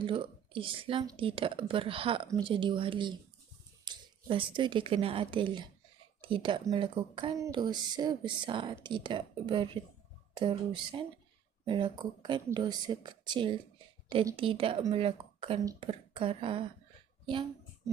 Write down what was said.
Islam tidak berhak menjadi wali. Lepas tu dia kena adil, tidak melakukan dosa besar, tidak berterusan melakukan dosa kecil dan tidak melakukan perkara yang.